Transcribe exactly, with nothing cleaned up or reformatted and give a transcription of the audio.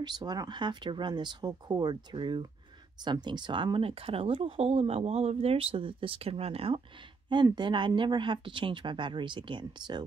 So I don't have to run this whole cord through something. So I'm gonna cut a little hole in my wall over there so that this can run out, and then I never have to change my batteries again. So.